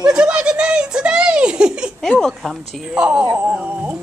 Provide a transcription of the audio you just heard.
Would you like a name today? It will come to you. Oh.